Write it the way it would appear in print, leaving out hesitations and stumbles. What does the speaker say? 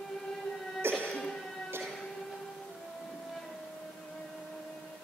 (no speech)